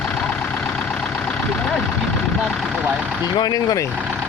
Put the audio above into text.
ขึ้นมาได้ ปีนขึ้นมา ขึ้นบ่ไหว อีกหน่อยนึงตัวนี้